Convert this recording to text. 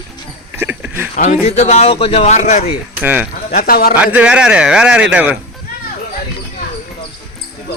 அவங்க சித்தப்பாவை கொஞ்சம் வர்றாரு. தாத்தா வர்றாரு. அடுத்து வேற யாரு? வேற யாருக்கிட்ட?